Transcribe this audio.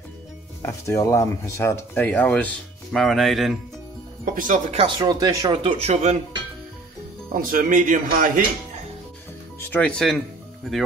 After your lamb has had 8 hours marinading, pop yourself a casserole dish or a Dutch oven onto a medium-high heat. Straight in with your